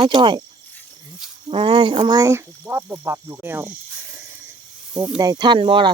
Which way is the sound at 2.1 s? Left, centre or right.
Right.